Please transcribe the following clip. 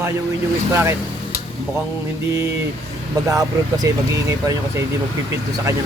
Yung inyong sprocket, mukhang hindi mag-a-approve kasi mag-iingay pa rin yun kasi hindi magpipit sa kanyang.